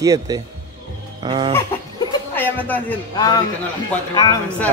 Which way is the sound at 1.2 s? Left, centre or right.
Centre.